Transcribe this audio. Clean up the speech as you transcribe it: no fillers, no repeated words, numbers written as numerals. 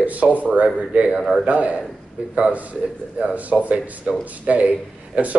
Sulfur every day on our diet because sulfates don't stay. And so